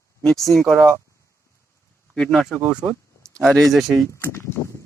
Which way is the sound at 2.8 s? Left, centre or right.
Right.